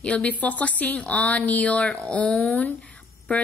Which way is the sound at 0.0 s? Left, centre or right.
Left.